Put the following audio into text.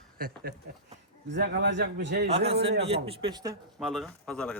Bize kalacak bir şeyse öyle Hakan sen bir yapalım. 75'te malını pazarlık.